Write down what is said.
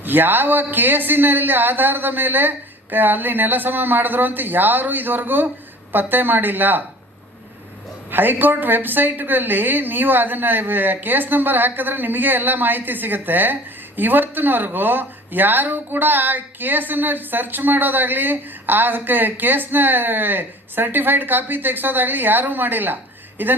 ಯಾವ ಕೇಸಿನಲ್ಲಿ ಆಧಾರದ ಮೇಲೆ ಅಲ್ಲಿ ನೆಲಸಮ ಮಾಡಿದ್ರು ಅಂತ ಯಾರೂ ಇದುವರೆಗೂ ಪತ್ತೆ ಮಾಡಿಲ್ಲ. ಹೈಕೋರ್ಟ್ ವೆಬ್ಸೈಟ್ಗಳಲ್ಲಿ ನೀವು ಅದನ್ನು ಕೇಸ್ ನಂಬರ್ ಹಾಕಿದ್ರೆ ನಿಮಗೆ ಎಲ್ಲ ಮಾಹಿತಿ ಸಿಗುತ್ತೆ. ಇವತ್ತಿನವರೆಗೂ ಯಾರೂ ಕೂಡ ಆ ಕೇಸನ್ನು ಸರ್ಚ್ ಮಾಡೋದಾಗಲಿ, ಆ ಕೇಸ್ನ ಸರ್ಟಿಫೈಡ್ ಕಾಪಿ ತೆಗೆಸೋದಾಗಲಿ ಯಾರೂ ಮಾಡಿಲ್ಲ. ಇದನ್ನು.